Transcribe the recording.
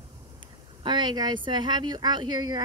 All right, guys, so I have you out here. You're